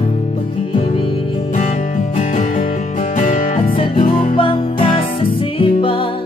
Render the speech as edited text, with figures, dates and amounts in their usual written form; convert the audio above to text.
Pag-ibig. At sa lupang nasa sipa.